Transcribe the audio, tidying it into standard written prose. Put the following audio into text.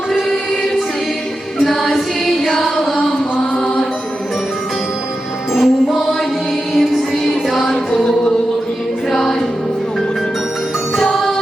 Чорнобривці насіяла мати у моїм світанковім краю.